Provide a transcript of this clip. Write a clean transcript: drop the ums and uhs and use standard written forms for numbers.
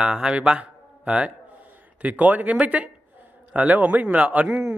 23. Đấy. Thì có những cái mic đấy, nếu mà mic mà ấn.